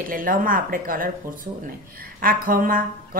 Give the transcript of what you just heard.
એટલે લમાં આપણે કલર પૂરશું નહીં. આ ખમાં.